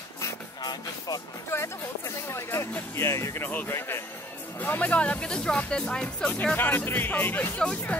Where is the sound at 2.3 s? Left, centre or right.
Left.